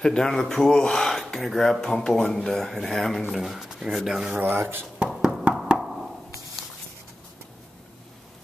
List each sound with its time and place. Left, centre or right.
0.0 s speech: centre
4.4 s speech: right
5.5 s knock: right
5.8 s a sound: centre